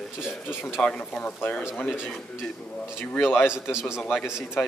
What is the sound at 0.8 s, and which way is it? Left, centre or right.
Speech, centre.